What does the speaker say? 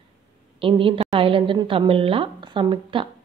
ഇന്ത്യയും തായ്ലൻഡും തമ്മിലുള്ള സംയുക്ത